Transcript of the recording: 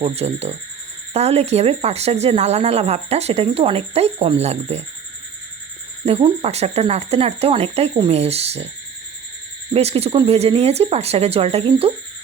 পর্যন্ত। তাহলে কী হবে, পাট শাক যে নালা নালা ভাবটা সেটা কিন্তু অনেকটাই কম লাগবে। দেখুন পাট শাকটা নাড়তে নাড়তে অনেকটাই কমে এসছে। বেশ কিছুক্ষণ ভেজে নিয়েছি, পাট শাকের জলটা কিন্তু